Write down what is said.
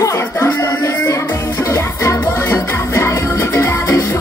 То, что вместе мы, я с тобою как в раю, для тебя дышу.